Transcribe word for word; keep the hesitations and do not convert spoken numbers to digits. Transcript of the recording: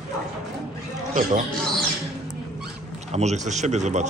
Kto to? A może chcesz siebie zobaczyć?